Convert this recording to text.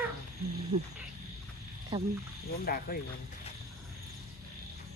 ทำ ล้มดากก็อีกเลย